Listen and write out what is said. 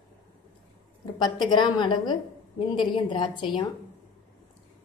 ஒரு 10 கிராம் அளவு முந்திரியும் திராட்சையும்.